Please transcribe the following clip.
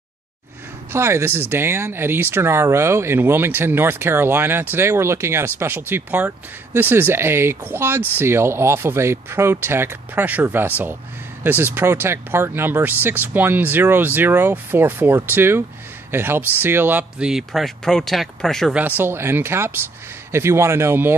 Hi, this is Dan at Eastern RO in Wilmington, North Carolina. Today we're looking at a specialty part. This is a quad seal off of a ProTek pressure vessel. This is ProTek part number 6100442. It helps seal up the ProTek pressure vessel end caps. If you want to know more